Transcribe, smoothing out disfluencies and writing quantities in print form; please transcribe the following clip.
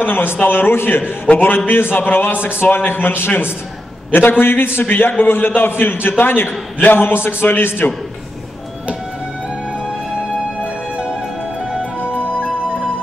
Стали рухи у боротьбі за права сексуальних меншинств. І так уявіть собі, як би виглядав фільм «Титанік» для гомосексуалістів.